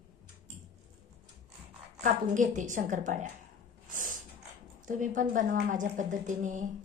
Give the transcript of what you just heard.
कापून घेते शंकरपाळ्या. तुम्ही पण बनवा माझ्या पद्धतीने.